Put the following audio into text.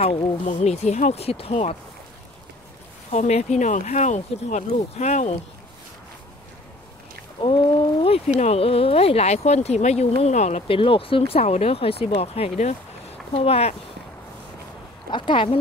หม่องนี้ที่เฮาคิดฮอดพ่อแม่พี่น้องเฮา คิดฮอดลูกเฮา โอ้ย พี่น้องเอ้ย หลายคนที่มาอยู่เมืองนอกแล้วเป็นโรคซึมเศร้าเด้อ ข้อยสิบอกให้เด้อ เพราะว่าอากาศมัน